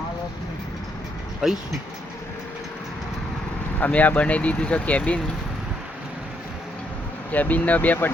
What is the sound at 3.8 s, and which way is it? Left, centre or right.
Speech, left.